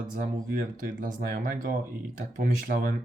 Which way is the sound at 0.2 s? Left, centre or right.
Right.